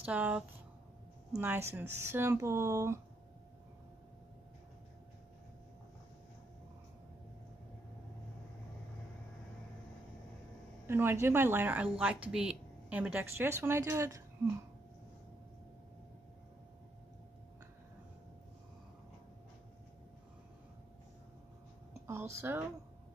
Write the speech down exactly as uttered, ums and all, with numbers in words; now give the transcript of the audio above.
Stuff nice and simple. And when I do my liner, I like to be ambidextrous when I do it. Also,